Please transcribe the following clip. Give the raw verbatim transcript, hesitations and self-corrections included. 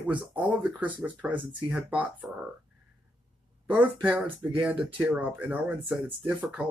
It was all of the Christmas presents he had bought for her. Both parents began to tear up, and Owen said it's difficult.